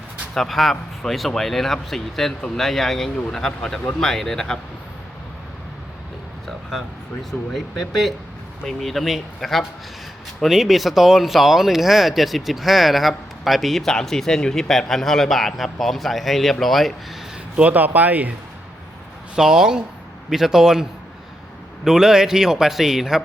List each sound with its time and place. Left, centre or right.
0.3 s speech: centre
7.3 s speech: centre
17.6 s speech: right
19.4 s a man's voice: centre
21.8 s a man's voice: centre